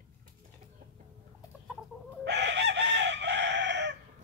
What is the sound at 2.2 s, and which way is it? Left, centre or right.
Chicken, right.